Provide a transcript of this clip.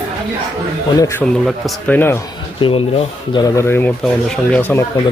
অনেক সুন্দর লাগতেছে, তাই না? প্রিয় বন্ধুরা, যারা যারা এই মুহূর্তে আমাদের সঙ্গে আছেন, আপনাদের।